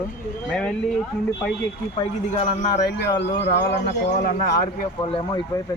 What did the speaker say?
మేము వెళ్ళి ఇటు నుండి పైకి ఎక్కి పైకి దిగాలన్నా, రైల్వే వాళ్ళు రావాలన్నా పోవాలన్నా ఆర్పిఎఫ్ వాళ్ళు ఏమో ఇటువైపు.